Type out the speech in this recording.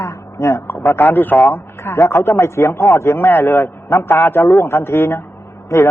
เนี่ยประการที่สองและเขาจะไม่เถียงพ่อเถียงแม่เลยน้ำตาจะร่วงทันทีนะนี่